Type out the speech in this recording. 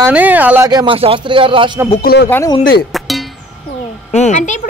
కానీ అలాగే మా శాస్త్రి గారు రాసిన బుక్ లో కానీ ఉంది. అంటే ఇప్పుడు.